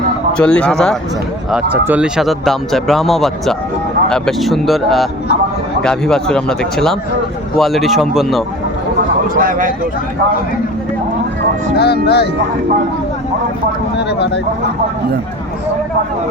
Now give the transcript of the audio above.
40,000। আচ্ছা, 40,000 দাম চাই। ব্রাহ্মা বাচ্চা, বেশ সুন্দর গাভী বাছুর আমরা দেখছিলাম, কোয়ালিটি সম্পন্ন। ভাই।